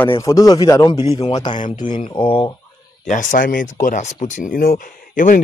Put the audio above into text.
And for those of you that don't believe in what I am doing or the assignment God has put in, even in